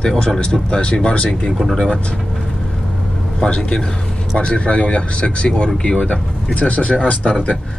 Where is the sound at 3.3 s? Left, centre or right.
Left.